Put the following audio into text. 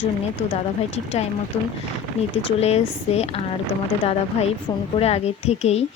জন্যে। তো দাদাভাই ঠিক টাইম মতন নিতে চলে এসছে। আর তোমাদের দাদাভাই ফোন করে আগের থেকেই।